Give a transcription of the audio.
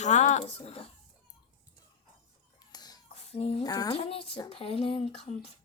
알겠습니다. 그린우드 테니스 베른캄프.